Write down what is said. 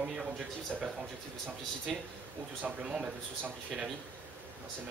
Premier objectif, ça peut être un objectif de simplicité ou tout simplement de se simplifier la vie. C'est le